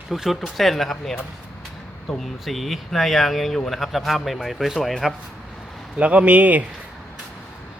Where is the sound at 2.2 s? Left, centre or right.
Centre.